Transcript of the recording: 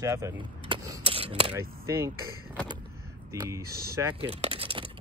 7, and then I think the second